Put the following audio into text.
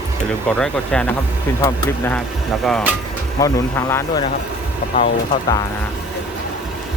อย่าลืมกดไลค์กดแชร์นะครับชื่นชอบคลิปนะฮะแล้วก็มาอุดหนุนทางร้านด้วยนะครับกะเพราข้าวตานะฮะ